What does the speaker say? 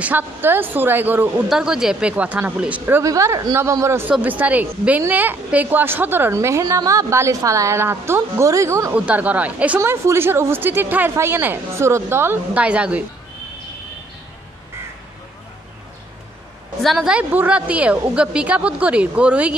সাত্তে চুরাই গরু উদ্ধার গইজ্জে পেকুয়া থানা পুলিশ। রবিবার নভেম্বরর 24 তারিখ বেইন্নে পেকুয়া সদরর মেহেরনামা বালির ফালা এলাহাত্তুন গরুইগুন উদ্ধার গরা অয়। এ সময় পুলিশর উপস্থিতি ঠাইর ফাইয়েনে চুরর দল ধাই যাগই। জানা যায়, ভোর রাতিয়ে উগ্গা পিকআপত গরি গরুইগিন।